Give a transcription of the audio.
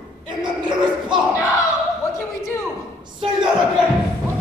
In the nearest park! No! What can we do? Say that again!